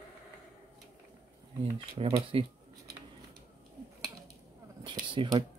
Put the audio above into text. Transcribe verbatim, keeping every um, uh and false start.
Deixa eu ver agora se. Deixa eu se vai.